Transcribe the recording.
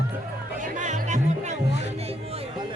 એમાં આવડા મોટા હોલ નહીં હોય.